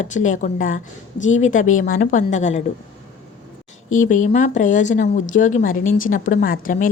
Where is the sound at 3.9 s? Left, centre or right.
Left.